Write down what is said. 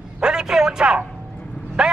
भोलि के हुन्छ? नयाँ।